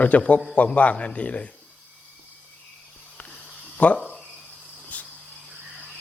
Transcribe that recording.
เราจะพบความว่างทันทีเลย เพราะ